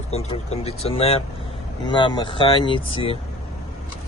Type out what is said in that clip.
Контроль, кондиціонер на механіці.